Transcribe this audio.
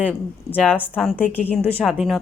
যার স্থান থেকে কিন্তু স্বাধীনতা।